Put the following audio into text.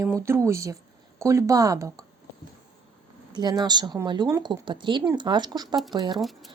Йому друзів, кульбабок. Для нашого малюнку потрібен аркуш паперу.